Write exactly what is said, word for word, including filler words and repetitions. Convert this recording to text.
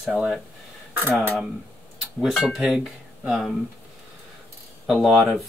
Sell it. Um, Whistlepig, um, a lot of